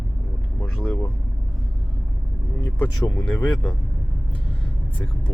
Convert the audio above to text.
От, можливо, ну, ні по чому не видно цих.